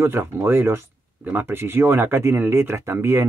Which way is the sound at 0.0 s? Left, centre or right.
Right.